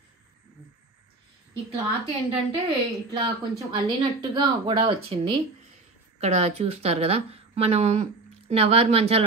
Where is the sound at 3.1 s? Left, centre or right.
Centre.